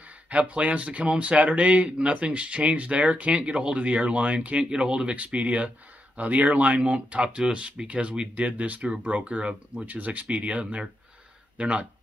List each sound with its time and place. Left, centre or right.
0.3 s speech: right
9.8 s speech: right